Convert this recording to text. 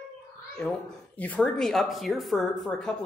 You've heard me up here for a couple